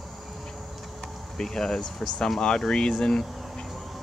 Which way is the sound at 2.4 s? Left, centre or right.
Centre.